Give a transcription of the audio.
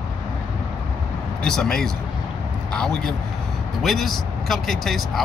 It's amazing. I would give, the way this cupcake tastes, I